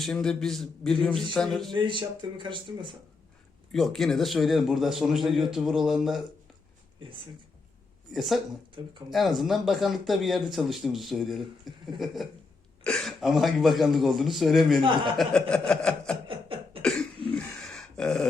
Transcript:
Şimdi biz birbirimizi tanıyoruz. Ne iş yaptığımı karıştırmasan. Yok, yine de söyleyelim. Burada sonuçta YouTuber olanlar Yasak. Yasak mı? Tabii kamu. En azından bakanlıkta bir yerde çalıştığımızı söyleyelim. Ama hangi bakanlık olduğunu söylemeyelim.